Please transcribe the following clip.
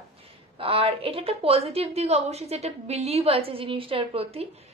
আর এটা একটা পজিটিভ দিক অবশ্যই, যেটা বিলিভ আছে জিনিসটার প্রতি।